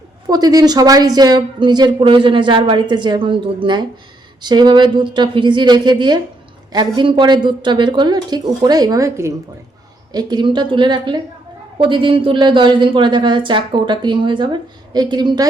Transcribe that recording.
প্রতিদিন সবাই যে নিজের প্রয়োজনে যার বাড়িতে যেমন দুধ নেয় সেইভাবে দুধটা ফ্রিজে রেখে দিয়ে একদিন পরে দুধটা বের করলে ঠিক উপরে এইভাবে ক্রিম পড়ে। এই ক্রিমটা তুলে রাখলে প্রতিদিন তুললে 10 দিন পরে দেখা যাচ্ছে এক কৌটা ক্রিম হয়ে যাবে। এই ক্রিমটাই।